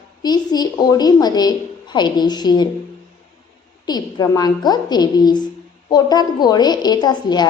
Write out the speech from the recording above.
PCODमध्ये फायदेशीर. टीप क्रमांक 23, पोटात गोळे येत असल्यास.